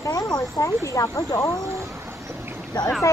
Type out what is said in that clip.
Bé hồi sáng chị gặp ở chỗ đợi xe.